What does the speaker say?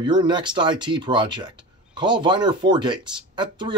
Your next IT project, call Viner Four Gates at 3.